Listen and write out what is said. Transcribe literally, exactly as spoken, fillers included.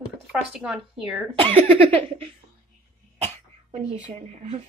Put the frosting on here. When you shouldn't have.